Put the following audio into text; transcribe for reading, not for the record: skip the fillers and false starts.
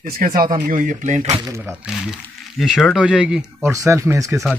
इसके साथ हम यूँ ये प्लेन ट्राउज़र लगाते हैं, ये शर्ट हो जाएगी और सेल्फ में इसके साथ।